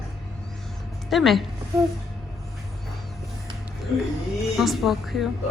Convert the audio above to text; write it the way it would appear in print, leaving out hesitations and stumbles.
Değil mi? Nasıl bakıyor?